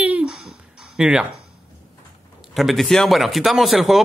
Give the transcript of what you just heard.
Mira. Repetición. Bueno, quitamos el juego.